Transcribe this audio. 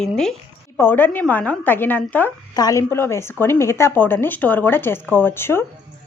ఈ పౌడర్ని మనం తగినంత తాలింపులో వేసుకొని మిగతా పౌడర్ని స్టోర్ కూడా చేసుకోవచ్చు.